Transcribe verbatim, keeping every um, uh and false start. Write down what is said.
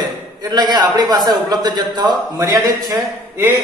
એટલે કે આપણી પાસે ઉપલબ્ધ જથ્થો મર્યાદિત છે. એ.